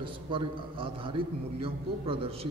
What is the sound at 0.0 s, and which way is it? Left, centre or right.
A man's voice, centre.